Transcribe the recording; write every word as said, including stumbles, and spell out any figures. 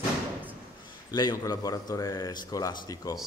Lei è un collaboratore scolastico.